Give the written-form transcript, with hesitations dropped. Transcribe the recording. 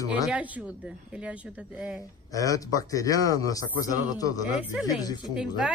Ele ajuda, ele ajuda. É antibacteriano, essa coisa toda, né? É excelente. Vírus e fungos, né?